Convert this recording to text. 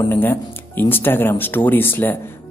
பண்ணுங்க. இன்ஸ்டாகிராம் ஸ்டோரிஸில்.